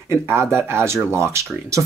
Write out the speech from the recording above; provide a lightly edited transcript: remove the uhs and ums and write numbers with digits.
and add that as your lock screen. So